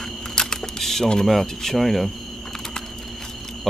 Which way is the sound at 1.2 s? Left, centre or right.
Centre.